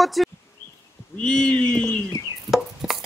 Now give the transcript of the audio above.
Continue. Oui.